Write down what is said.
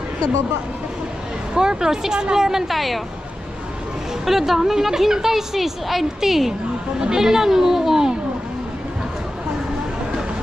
Sa baba. 4 floor, 6 floor man tayo. Wala, daming naghintay, sis. Ay, te. Tingnan mo, oh.